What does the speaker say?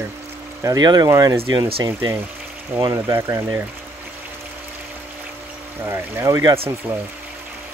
Now the other line is doing the same thing, the one in the background there. All right, now we got some flow.